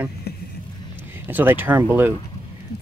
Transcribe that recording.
And so they turn blue.